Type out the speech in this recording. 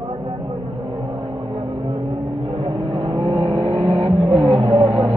(no speech)